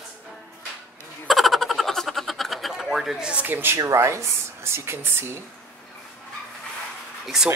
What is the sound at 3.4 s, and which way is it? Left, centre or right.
Speech, right.